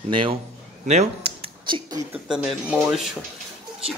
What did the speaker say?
Neo, Neo, chiquito tan hermoso.